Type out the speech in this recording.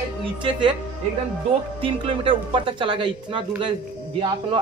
नीचे से एकदम 2-3 किलोमीटर ऊपर तक चला गया, इतना दूर गया। आप लोग।